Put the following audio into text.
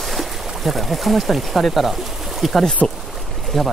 やばい、他の人に聞かれたら行かれそう。やばい。